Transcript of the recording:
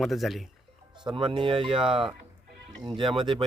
मदत झाली. सन्माननीय या ज्यामध्ये.